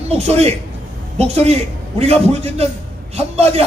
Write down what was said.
목소리 우리가 부르짖는 한마디.